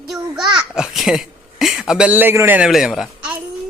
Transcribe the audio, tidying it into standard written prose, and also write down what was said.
Okay, ആ ബെല്ലൈക്കനോട് enable ചെയ്യാൻ പറ.